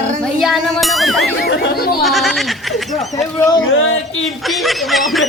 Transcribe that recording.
Mahiya naman ako sa iyong mukha. Hey bro! Kimchi!